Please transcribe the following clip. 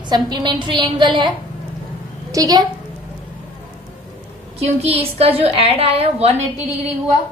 Supplementary angle है, ठीक है, क्योंकि इसका जो ऐड आया 180 डिग्री हुआ।